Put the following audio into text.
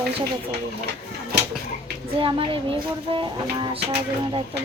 হিসাবে চলি ভাই। আমার যে আমার বিয়ে করবে, আমার সারা জীবনের দায়িত্ব।